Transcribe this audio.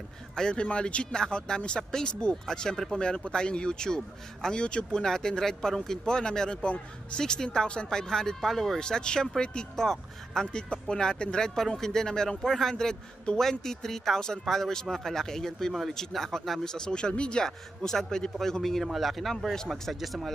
Ayan po yung mga legit na account namin sa Facebook. At syempre po meron po tayong YouTube. Ang YouTube po natin, Red Parunquin po, na meron pong 16,500 followers. At syempre TikTok. Ang TikTok po natin, Red Parunquin din, na merong 423,000 followers mga kalaki. Ayan po yung mga legit na account namin sa social media kung saan pwede po kayo humingi ng mga lucky numbers, mag-suggest ng mga